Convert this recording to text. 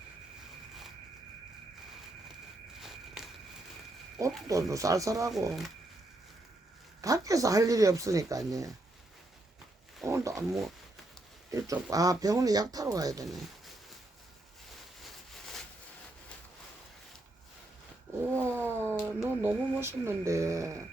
오늘도 뭐 쌀쌀하고 밖에서 할 일이 없으니까요. 오늘도 아무 일좀, 아, 병원에 약 타러 가야 되네. 우와, 너 너무 멋있는데.